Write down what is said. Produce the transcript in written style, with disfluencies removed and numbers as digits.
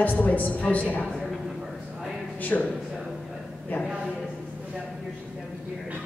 That's the way it's supposed to happen. Ceremony first, so I understand. Sure. So, but the reality is, he or she's got to be buried.